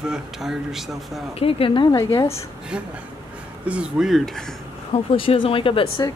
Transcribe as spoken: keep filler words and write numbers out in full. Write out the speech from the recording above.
Uh, tired yourself out. Okay, good night, I guess. Yeah. This is weird. Hopefully she doesn't wake up at six.